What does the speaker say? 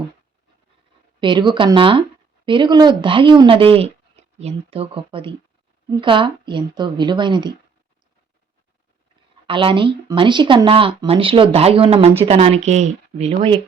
పెరుగు కన్నా పెరుగులో దాగి ఉన్నదే ఎంతో గొప్పది, ఇంకా ఎంతో విలువైనది. అలానే మనిషి కన్నా మనిషిలో దాగి ఉన్న మంచితనానికే విలువ ఎక్కువ.